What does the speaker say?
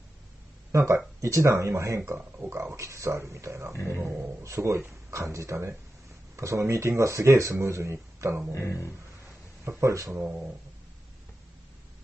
なんか一段今変化が起きつつあるみたいなものをすごい感じたね。そのミーティングがすげえスムーズにいったのも、やっぱりその。